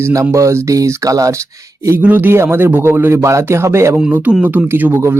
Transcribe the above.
Numbers, days, colours, এইগুলো দিয়ে আমাদের ভোকাবুলারি বাড়াতে হবে এবং নতুন নতুন কিছু ভোকাবুলারি।